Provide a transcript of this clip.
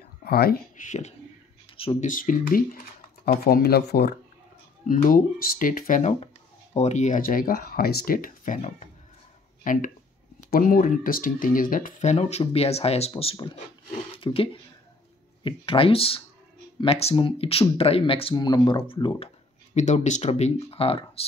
IL. So this will be a formula for low state fan out, और ये आ जाएगा high state fan out. And one more interesting thing is that fan out should be as high as possible, क्योंकि it drives maximum, it should drive maximum number of load without disturbing our